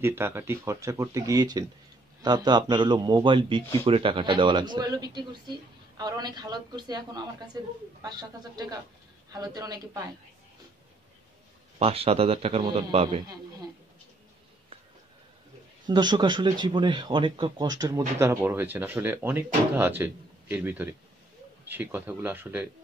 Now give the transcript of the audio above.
যে টাকাটি খরচা করতে গিয়েছেন তা তো আপনার হলো মোবাইল বিক্রি করে টাকাটা দেওয়া লাগছে। মোবাইলও বিক্রি করছি, আবার অনেক হালত করছি। এখন আমার কাছে 5-7 হাজার টাকা হালতের অনেকে পায়। 5-7 হাজার টাকার মতন পাবে। হ্যাঁ হ্যাঁ। দর্শক, আসলে জীবনে অনেক কষ্টের মধ্যে তারা বড় হয়েছেন। আসলে অনেক কথা আছে এর ভিতরে, সেই কথাগুলো আসলে।